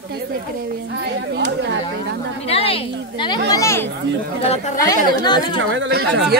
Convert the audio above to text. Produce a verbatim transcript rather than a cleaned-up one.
Se cree bien santita, pero anda por ahí. ¿Sabes cuál es?